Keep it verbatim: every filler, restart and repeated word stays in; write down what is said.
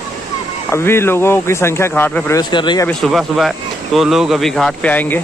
अभी लोगों की संख्या घाट में प्रवेश कर रही है। अभी सुबह सुबह है तो लोग अभी घाट पे आएंगे।